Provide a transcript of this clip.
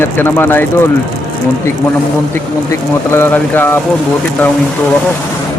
Ingat ka naman, idol. Muntik mo na muntik, muntik mo talaga kami kahapon. Buti taong hinto ako.